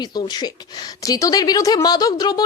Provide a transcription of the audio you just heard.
বিতুল শেখ। ধৃতদের বিরুদ্ধে মাদক দ্রব্য।